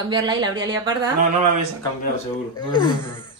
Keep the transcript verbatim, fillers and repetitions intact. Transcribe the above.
Cambiarla y la habría liado parda. No, no la habéis cambiado, seguro.